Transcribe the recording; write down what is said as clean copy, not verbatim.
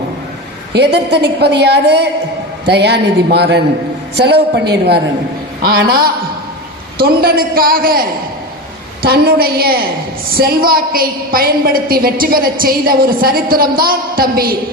எதிர்த்து நிற்பது யாரு? தயாநிதி மாறன். செலவு பண்ணிடுவாரு. ஆனா தொண்டனுக்காக தன்னுடைய செல்வாக்கை பயன்படுத்தி வெற்றி பெறச் செய்த ஒரு சரித்திரம் தான் தம்பி.